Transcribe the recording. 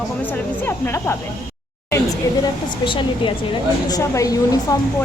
রকমের সার্ভিসই আপনারা পাবেন। ফ্রেন্ডস, এদের একটা স্পেশালিটি আছে, এরা কিন্তু সবাই ইউনিফর্ম পরে।